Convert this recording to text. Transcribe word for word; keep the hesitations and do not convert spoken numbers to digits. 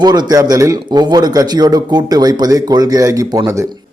ஒவ்வொரு தேர்தலில் ஒவ்வொரு கட்சியோடு கூட்டு வைப்பதே கொள்கையாகி போனது.